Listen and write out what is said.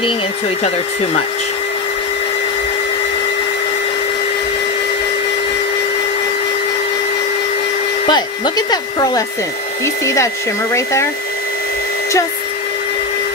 Into each other too much. But look at that pearlescent. Do you see that shimmer right there? Just